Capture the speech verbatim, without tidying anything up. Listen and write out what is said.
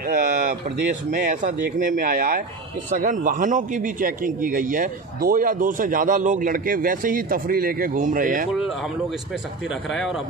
प्रदेश में ऐसा देखने में आया है कि सघन वाहनों की भी चेकिंग की गई है। दो या दो से ज़्यादा लोग लड़के वैसे ही तफरी लेके घूम रहे हैं। बिल्कुल हम लोग इस पे सख्ती रख रहे हैं और।